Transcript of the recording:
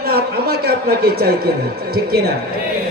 আমাকে আপনাকে চাই কিনা, ঠিক কিনা?